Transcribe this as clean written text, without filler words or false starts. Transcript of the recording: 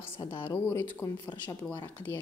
خصها ضروري تكون مفرشه بالورق ديال.